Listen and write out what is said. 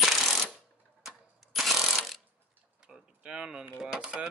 Torque it down on the last head.